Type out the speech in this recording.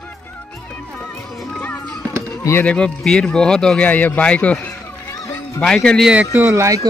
ये देखो, भीड़ बहुत हो गया। ये भाई के लिए एक तो लाइक।